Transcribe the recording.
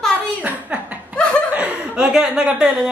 പറയൂ. ഓക്കെ, എന്നാ കട്ട് ചെയ്യല്ലേ.